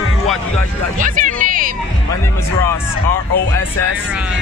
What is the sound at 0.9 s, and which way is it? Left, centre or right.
Music, right.